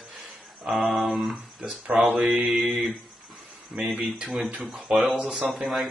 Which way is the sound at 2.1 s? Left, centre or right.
Centre.